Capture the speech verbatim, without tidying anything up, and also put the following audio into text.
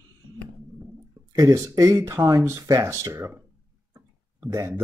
It is eight times faster than the